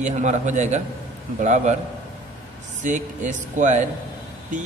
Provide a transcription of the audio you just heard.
ये हमारा हो जाएगा बराबर sec square P।